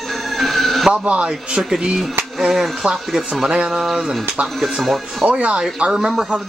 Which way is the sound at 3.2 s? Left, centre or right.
Centre.